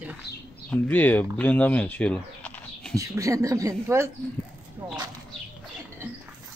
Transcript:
E blindament și el. Și blindament, văd?